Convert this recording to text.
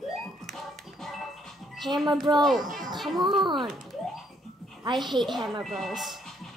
Hammer Bro, come on. I hate Hammer Bros.